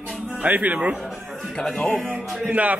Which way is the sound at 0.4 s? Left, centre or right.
Right.